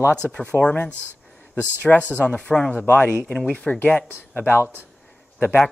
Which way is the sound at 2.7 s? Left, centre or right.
Left.